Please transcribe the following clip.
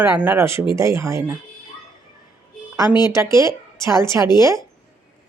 রান্নার অসুবিধাই হয় না। আমি এটাকে ছাল ছাড়িয়ে।